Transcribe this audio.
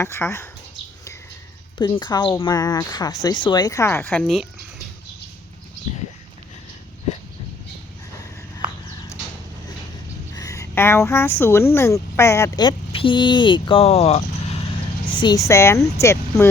นะคะ เพิ่งเข้ามาค่ะ สวยๆค่ะ คันนี้ L5018 SP ก็ 470,000